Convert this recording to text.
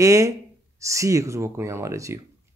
A C ክትበኩም እያ ማለት እዩ።